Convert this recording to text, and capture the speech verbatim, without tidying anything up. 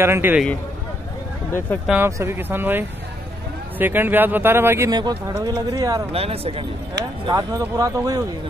Guarantee रहेगी। तो देख सकते हैं आप सभी किसान भाई, सेकंड ब्याज बता रहे हैं। बाकी मेरे को थर्ड की लग रही है यार। नहीं नहीं, सेकंड। है? दांत में तो पूरा तो गई होगी।